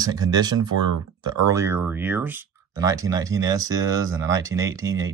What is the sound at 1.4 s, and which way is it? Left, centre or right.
Speech, centre.